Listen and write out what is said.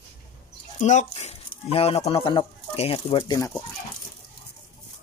Nok. Yaw nok nok nok. Kay happy birthday nako.